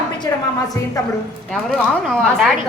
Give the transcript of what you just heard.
పంపించడమ్మా మా శ్రీని తమ్ముడు. ఎవరు? అవును, డాడీ.